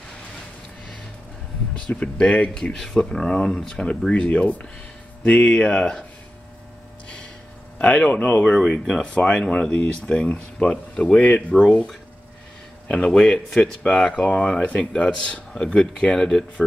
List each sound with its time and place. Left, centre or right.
1.9 s a man's voice: left
7.8 s a man's voice: left
8.5 s speech: centre
8.8 s a man's voice: centre
12.8 s a man's voice: left